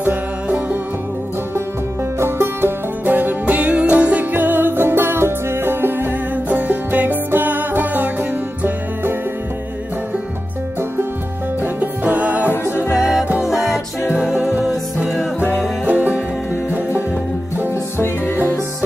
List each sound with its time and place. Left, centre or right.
0.0 s music: right
2.1 s music: right
3.1 s music: right
6.3 s music: right
11.6 s music: right
12.9 s music: centre
15.8 s music: right
18.0 s music: left